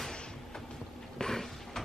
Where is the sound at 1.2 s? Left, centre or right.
Centre.